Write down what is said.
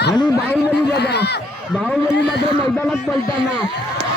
आणि बाहुबली बघा, बाहुबली मात्र मैदानात पलताना.